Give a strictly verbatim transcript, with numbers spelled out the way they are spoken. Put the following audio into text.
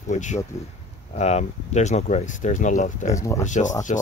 Which Exactly. um, there's no grace, there's no love there. It's There's no at all, at just just.